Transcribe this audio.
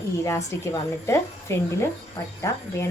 ഈ ഇലാസ്റ്റിക് വന്നിട്ട് ഫ്രണ്ടിൽ പട്ട.